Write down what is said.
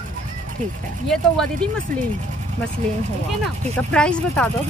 ठीक है। ये तो हुआ दीदी मसलिन। मसलिन हुआ, ठीक है ना। ठीक है, प्राइस बता दो।